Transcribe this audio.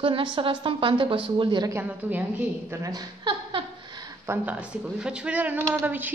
Connessa la stampante, questo vuol dire che è andato via anche internet. Fantastico, vi faccio vedere il numero da vicino.